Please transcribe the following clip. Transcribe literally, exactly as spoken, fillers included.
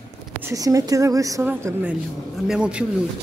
Se si mette da questo lato è meglio, abbiamo più luce.